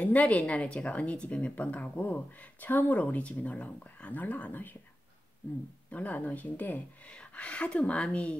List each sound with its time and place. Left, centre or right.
0.0 s a woman's voice: left
5.9 s a woman's voice: left